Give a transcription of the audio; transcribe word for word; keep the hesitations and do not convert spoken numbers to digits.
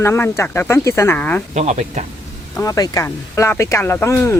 น้ำมันจากจากต้นกฤษณา ต้องเอาไปกัด ต้องเอาไปกันเวลาไปกันเราต้อง